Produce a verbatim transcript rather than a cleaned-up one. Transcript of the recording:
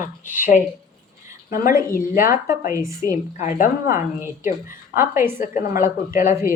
പക്ഷേ നമ്മൾ ഇല്ലാത്ത പൈസയും കടം വാങ്ങിയിട്ടും ആ പൈസക്ക് നമ്മളെ കുട്ടികളെ ഫീസ്.